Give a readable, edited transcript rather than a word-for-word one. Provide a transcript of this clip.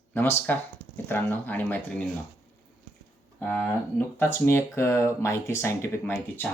नमस्कार मित्रांनो आणि मैत्रिणींनो. नुकताच मी एक माहिती, सायंटिफिक माहिती चहा.